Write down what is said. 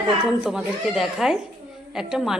প্রথম তোমাদেরকে দেখাই একটা।